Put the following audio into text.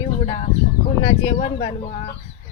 निवडा, पुन्हा जेवण बनवा.